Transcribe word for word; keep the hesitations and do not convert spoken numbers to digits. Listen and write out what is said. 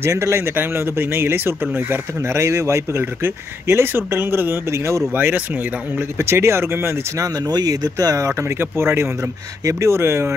ஜென்ரலாக இந்த டைமில் வந்து பார்த்திங்கன்னா இலை சுருட்டல் நோய் வரத்துக்கு நிறையவே வாய்ப்புகள் இருக்குது. இலை சுருட்டலுங்கிறது வந்து பார்த்திங்கன்னா ஒரு வைரஸ் நோய் தான். உங்களுக்கு இப்போ செடி ஆரோக்கியமாக இருந்துச்சுன்னா அந்த நோயை எதிர்த்து ஆட்டோமேட்டிக்காக போராடி வந்துடும். எப்படி ஒரு